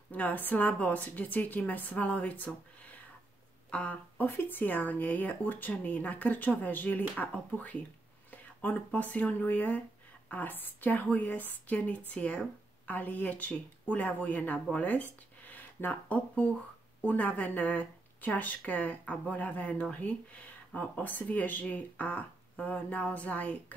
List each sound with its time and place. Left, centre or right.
0.1 s speech: left
4.3 s speech: left